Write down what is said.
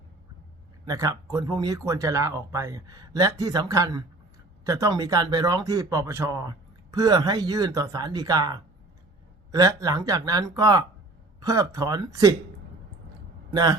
นะครับ คนพวกนี้ควรจะลาออกไป และที่สำคัญ จะต้องมีการไปร้องที่ปปชเพื่อให้ยื่นต่อศาลฎีกา และหลังจากนั้นก็เพิกถอนสิทธิ์ นะ